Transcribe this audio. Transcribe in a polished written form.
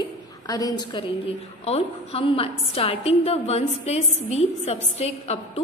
Arrange करेंगे और हम starting the ones place we subtract up to.